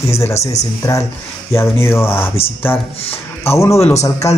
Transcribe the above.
Es de la sede central y ha venido a visitar a uno de los alcaldes.